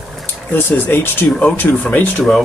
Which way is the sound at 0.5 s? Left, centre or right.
Left.